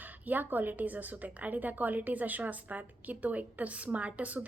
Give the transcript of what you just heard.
या क्वालिटीज असू देत. आणि त्या क्वालिटीज अशा असतात की तो एकतर स्मार्ट असू.